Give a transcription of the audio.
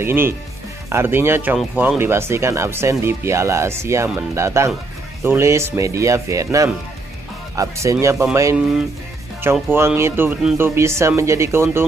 Ini artinya Cong Phuong dipastikan absen di Piala Asia mendatang, tulis media Vietnam. Absennya pemain Cong Phuong itu tentu bisa menjadi keuntungan.